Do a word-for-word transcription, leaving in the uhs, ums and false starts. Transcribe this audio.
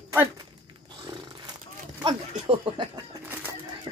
Ay! Pag.